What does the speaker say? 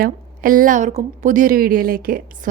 എല്ലാവർക്കും പുതിയൊരു വീഡിയോയിലേക്ക്.